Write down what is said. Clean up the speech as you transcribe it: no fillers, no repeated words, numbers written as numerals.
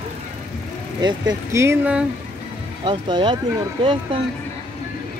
Esta esquina, hasta allá tiene orquesta.